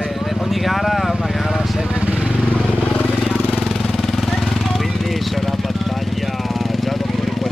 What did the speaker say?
Ogni gara è una gara sempre. Quindi sarà battaglia già dopo le